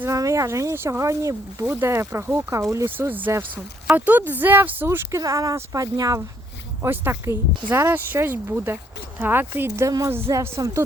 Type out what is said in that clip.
З вами я, Женя. Сьогодні буде прогулка у лісу з Зевсом. А тут Зевс ушки на нас підняв. Ось такий. Зараз щось буде. Так, йдемо з Зевсом. Тут.